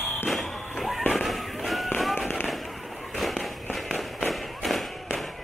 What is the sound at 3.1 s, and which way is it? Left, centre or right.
Tap, centre.